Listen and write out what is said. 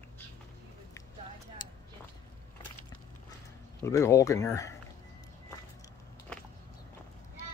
There's a big Hulk in here.